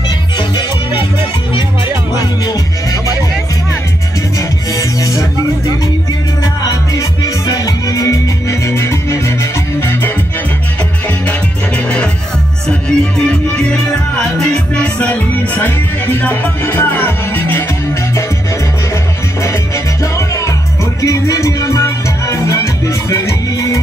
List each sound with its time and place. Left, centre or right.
4.4 s music: left
6.6 s music: left
11.2 s music: centre
20.2 s music: left